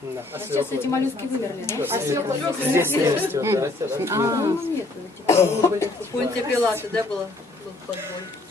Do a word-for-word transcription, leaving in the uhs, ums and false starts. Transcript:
Да. А сейчас эти моллюски вымерли, да? Здесь не растет, да. А, нет. У Понтия Пилата, да, было был подбой?